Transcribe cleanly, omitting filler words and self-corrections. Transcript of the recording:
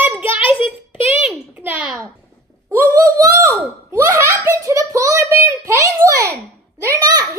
Guys, it's pink now. Whoa, whoa, whoa! What happened to the polar bear and penguin? They're not